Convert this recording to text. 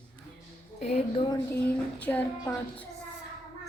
1, 2, 3, 4, 5.